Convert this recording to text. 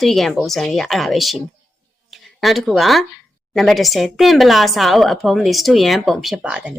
တြိဂံပုံစံလေးကအဲ့ဒါပဲရှိမယ်။နောက်တစ်ခုကနံပါတ်10သင့်ဗလာစာအုပ်အဖုံးသည်စတုရန်းပုံဖြစ်ပါသလား။